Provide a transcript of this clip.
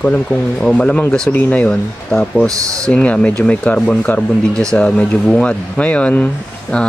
Ko alam kung, oh, malamang gasolina yon. Tapos, yun nga, medyo may carbon-carbon din siya sa medyo bungad. Ngayon,